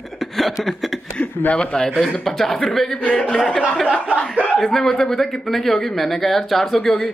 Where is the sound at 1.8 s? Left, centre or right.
Centre.